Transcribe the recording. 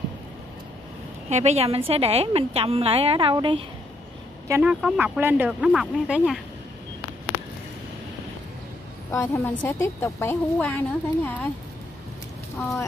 Thì bây giờ mình sẽ để mình trồng lại ở đâu đi cho nó có mọc lên được, nó mọc nha cả nhà. Rồi thì mình sẽ tiếp tục bẻ hũ hoa nữa cả nhà ơi. Ôi.